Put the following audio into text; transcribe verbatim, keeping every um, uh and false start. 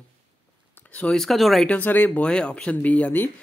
सो, इसका जो right answer है वो है ऑप्शन बी, यानी।